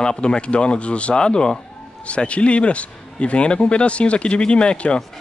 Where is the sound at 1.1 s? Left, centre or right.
Centre.